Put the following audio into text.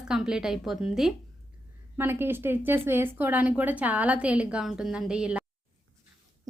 Complete అయిపోతుంది. మనకి stitches వేసుకోవడానికి కూడా చాలా తేలిగ్గా ఉంటుందండి ఇలా.